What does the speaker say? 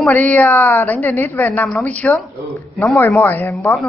Mà đi đánh tennis về nằm nó mới sướng. Nó mỏi mỏi bóp.